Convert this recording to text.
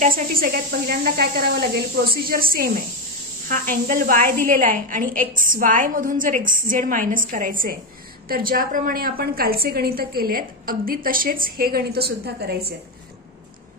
त्यासाठी सगळ्यात पहिल्यांदा काय करावं लागेल? प्रोसिजर सेम आहे. हा अँगल वाय दिलेला आहे आणि एक्स वाय मधून जर x Z minus करायचे, तर ज्याप्रमाणे आपण कालचे गणित केले आहेत, अगदी तसेच हे गणित सुद्धा करायचे आहेत.